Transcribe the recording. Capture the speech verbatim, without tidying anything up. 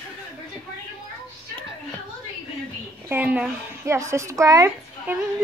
And, uh, yeah, subscribe and.